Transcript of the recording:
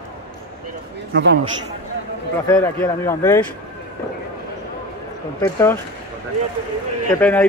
Nos vamos. Un placer, aquí el amigo Andrés. Contentos. Qué pena.